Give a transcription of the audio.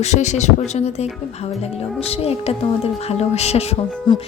অবশ্যই শেষ পর্যন্ত দেখবে, ভালো লাগলে অবশ্যই একটা তোমাদের ভালোবাসার।